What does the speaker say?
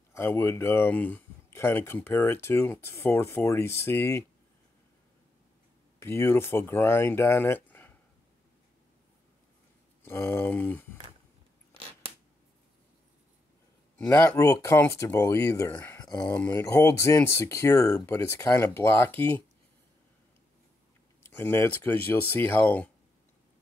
I would kind of compare it to. It's 440C. Beautiful grind on it. Not real comfortable either. It holds in secure, but it's kind of blocky. And that's because you'll see how